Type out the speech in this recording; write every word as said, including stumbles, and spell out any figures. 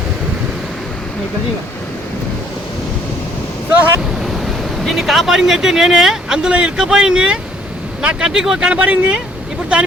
So దీన్ని కాపాడింది అయితే నేనే. అందులో ఇరుక్కుపోయింది, నా కంటికి కనపడింది. ఇప్పుడు దాన్ని.